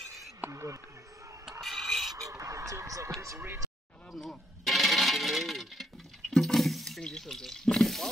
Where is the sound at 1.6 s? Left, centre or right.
Centre.